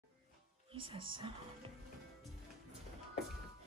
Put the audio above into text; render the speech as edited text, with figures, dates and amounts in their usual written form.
What is that sound?